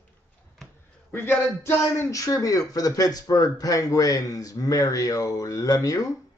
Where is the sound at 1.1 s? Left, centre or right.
Left.